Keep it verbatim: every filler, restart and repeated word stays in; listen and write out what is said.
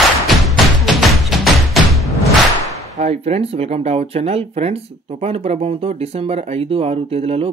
Hi friends, welcome to our channel. Friends, తుఫాను ప్రభావంతో December ఐదు ఆరు తేదీలలో.